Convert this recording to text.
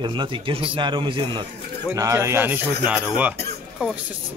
Iḍennaṭ igga cwayt n ɛra umi zi iḍennaṭ. Nhar-a yeɛni cwayt n ɛra, wah.